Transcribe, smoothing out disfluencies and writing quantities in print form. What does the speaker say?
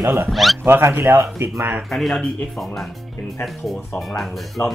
แล้วเหรอนะเพราะว่าครั้งที่แล้วติดมาครั้งที่แล้ว DX 2ลังเป็นแพทโท2ลังเลยรอบ